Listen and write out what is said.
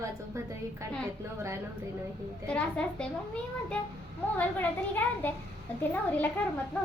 भदई काढतात नवरा नवरी नाही. तर असं असतंय. मग मी म्हणते मोबाईल कुठे तरी काय म्हणते, ते नवरीला करमत नव्हतं.